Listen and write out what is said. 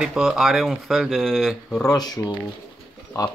Aripă are un fel de roșu.